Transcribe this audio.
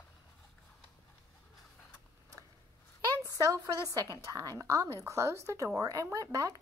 And so for the second time, Ahmoo closed the door and went back